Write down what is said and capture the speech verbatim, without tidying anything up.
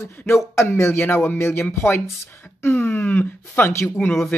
No, a million out of a million points. Mmm, thank you, Uno.